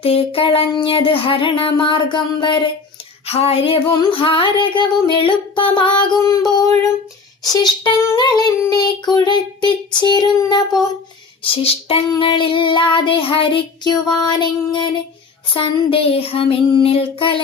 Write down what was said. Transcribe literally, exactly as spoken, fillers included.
കളഞ്ഞത് ഹരണമാർഗം വരെ ഹാര്യവും ഹാരകവും എളുപ്പമാകുമ്പോഴും ശിഷ്ടങ്ങൾ എന്നെ കുഴപ്പിച്ചിരുന്ന പോൽ ശിഷ്ടങ്ങളില്ലാതെ ഹരിക്കുവാനെങ്ങനെ സന്ദേഹമെന്നിൽ കല.